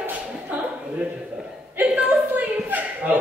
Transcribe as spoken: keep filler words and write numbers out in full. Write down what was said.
Huh? What did you thought? It fell asleep. Oh.